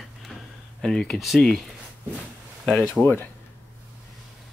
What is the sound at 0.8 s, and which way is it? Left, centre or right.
Speech, centre.